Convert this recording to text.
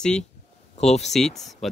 Clove seeds, but